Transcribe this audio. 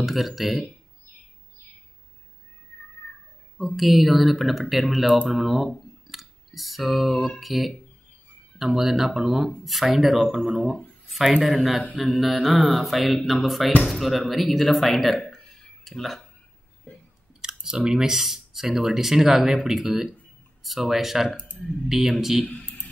கருத்து. ஓகே, இதை வந்து இப்போ நம்ம டெர்மினலில் ஓப்பன் பண்ணுவோம். ஸோ ஓகே, நம்ம வந்து என்ன பண்ணுவோம், ஃபைண்டர் ஓப்பன் பண்ணுவோம். ஃபைண்டர் என்னன்னா ஃபைல், நம்ம ஃபைல் எக்ஸ்ப்ளோரர் மாதிரி இதில் ஃபைண்டர், ஓகேங்களா. So minimise. So இந்த ஒரு டிசைனுக்காகவே பிடிக்குது. So Wireshark DMG.